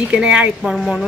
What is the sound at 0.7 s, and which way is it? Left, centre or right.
Speech, centre.